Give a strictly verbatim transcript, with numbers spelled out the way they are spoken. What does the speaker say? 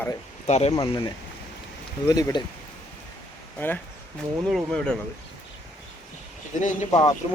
തറയും മണ്ണ് തന്നെ. അതുപോലെ ഇവിടെ അങ്ങനെ മൂന്ന് റൂം ഇവിടെ ഉള്ളത്. ഇതിന് ഇനി ബാത്റൂം.